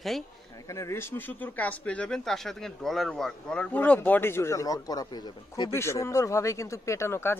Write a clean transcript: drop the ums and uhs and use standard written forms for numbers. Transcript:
এখানে রেশমি সুতোর কাজ পেয়ে যাবেন, তার সাথে কিন্তু dollar work, dollar পুরো বডি জুড়ে লক করা পেয়ে যাবেন। খুবই সুন্দরভাবে কিন্তু পেটানো কাজ।